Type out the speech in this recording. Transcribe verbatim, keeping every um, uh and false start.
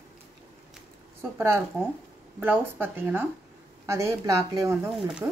சூப்பராக இருக்கும். ப்ளவுஸ் பார்த்திங்கன்னா அதே பிளாக்லேயே வந்து உங்களுக்கு.